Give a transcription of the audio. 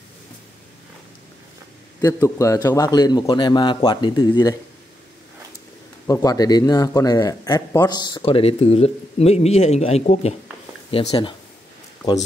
Tiếp tục cho các bác lên một con em quạt đến từ cái gì đây? Con quạt để đến con này là AirPods, con này đến từ Mỹ hay Anh Quốc nhỉ? Để em xem nào. Còn.